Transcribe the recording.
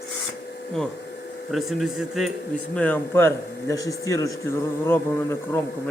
О, при 78 ампер для шестірочки з розробленими кромками.